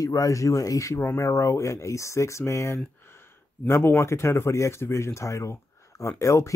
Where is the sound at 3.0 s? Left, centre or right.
Left.